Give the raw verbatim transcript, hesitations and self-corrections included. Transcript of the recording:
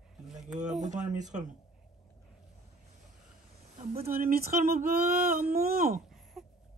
আল্লাহ গো, আব্বু তোমার মিস করবো, আব্বু তোমার মিস করবো গো আম্মু।